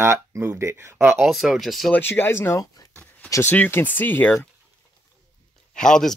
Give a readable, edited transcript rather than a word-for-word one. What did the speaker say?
Not moved it. Also, just to let you guys know, just so you can see here how this